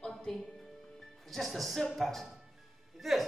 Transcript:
Otti. It's just a sip, Pastor. This.